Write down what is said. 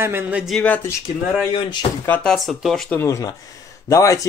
На девяточке, на райончике кататься то, что нужно. Давайте.